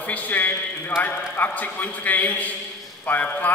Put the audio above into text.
Officiate in the Arctic Winter Games by applying.